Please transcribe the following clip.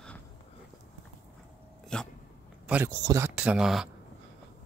やっぱりここで合ってたな。